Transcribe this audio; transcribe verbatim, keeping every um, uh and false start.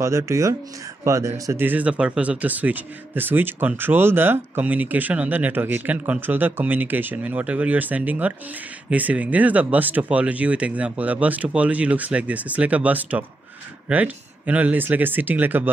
Father to your father. So this is the purpose of the switch. The switch control the communication on the network. It can control the communication, I mean whatever you're sending or receiving. This is the bus topology with example. The bus topology looks like this. It's like a bus stop, right? You know, it's like a sitting like a bus.